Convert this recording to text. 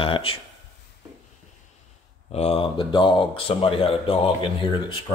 Match. The dog, somebody had a dog in here that scratched.